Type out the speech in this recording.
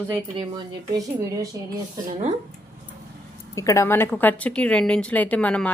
Use అవుతుందేమో అని చెప్పేసి వీడియో షేర్ చేస్తున్నాను. ఇక్కడ మనకు ఖర్చుకి 2 ఇంచులు అయితే మనం.